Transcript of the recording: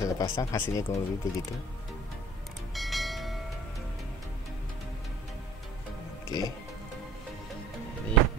Saya pasang, hasilnya kurang lebih begitu. Oke, ini.